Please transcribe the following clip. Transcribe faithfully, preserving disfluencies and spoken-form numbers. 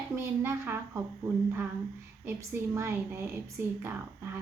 ดมินนะคะขอบคุณทาง FC ใหม่และ FC เก่านะคะ